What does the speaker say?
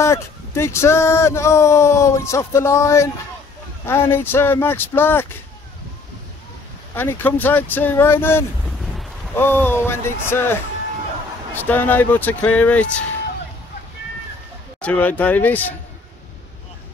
Dixon, oh, it's off the line, and it's Max Black, and it comes out to Ronan. Oh, and it's Stone able to clear it to Davis.